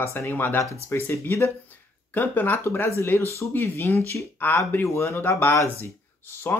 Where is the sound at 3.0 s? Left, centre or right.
Left.